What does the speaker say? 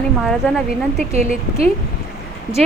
महाराजांना विनंती केली की जे.